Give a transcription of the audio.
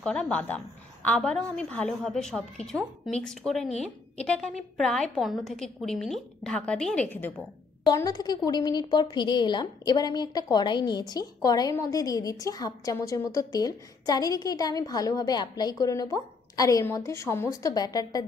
করা বাদাম। আবারও আমি ভালোভাবে সব কিছু মিক্সড করে নিয়ে এটাকে আমি প্রায় 15 থেকে 20 মিনিট ঢাকা দিয়ে রেখে দেবো। 15 থেকে 20 মিনিট পর ফিরে এলাম। এবার আমি একটা কড়াই নিয়েছি, কড়াইয়ের মধ্যে দিয়ে দিচ্ছি হাফ চামচের মতো তেল। চারিদিকে এটা আমি ভালোভাবে অ্যাপ্লাই করে নেব। আর এর মধ্যে সমস্ত ব্যাটারটা